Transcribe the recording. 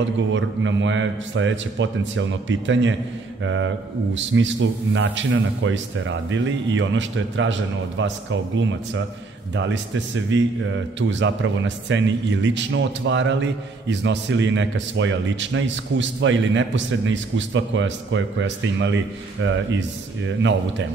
Odgovor na moje sledeće potencijalno pitanje u smislu načina na koji ste radili i ono što je traženo od vas kao glumaca, da li ste se vi tu zapravo na sceni i lično otvarali, iznosili neka svoja lična iskustva ili neposredna iskustva koja ste imali na ovu temu?